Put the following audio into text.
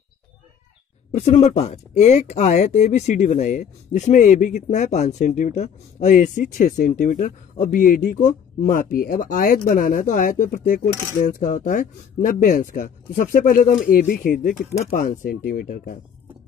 प्रश्न नंबर 5, एक आयत ABCD बनाइए जिसमें AB कितना है 5 सेंटीमीटर और AC 6 centimetre और BAD को मापिए। अब आयत बनाना है तो आयत में प्रत्येक कोण कितने अंश का होता है, 90 अंश का। तो सबसे पहले तो हम AB खींच दे, कितना 5 सेंटीमीटर का।